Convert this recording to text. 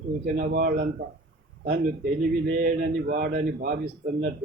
చూసిన వాళ్ళంతా తన్ను తెలివిలేనని వాడని భావిస్తున్నట్టు.